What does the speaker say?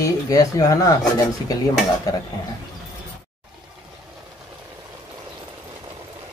Gas जो है ना इमरजेंसी के लिए मंगा कर रखे हैं।